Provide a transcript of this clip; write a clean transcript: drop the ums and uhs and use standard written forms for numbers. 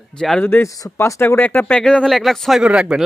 জি, আর যদি 5টা করে একটা প্যাকেজ তাহলে 1,06,000 করে রাখবেন।